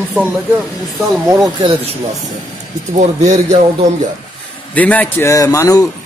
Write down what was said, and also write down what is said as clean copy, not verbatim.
Insonlarga u sal mo'rol keladi shu narsa. E'tibor bergan odamga. Demak, mana.